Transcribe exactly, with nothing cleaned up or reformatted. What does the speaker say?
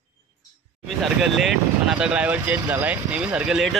नेहमी सारखं लेट, पण आता ड्रायव्हर चेंज झालाय. नेहमी सारखं लेट.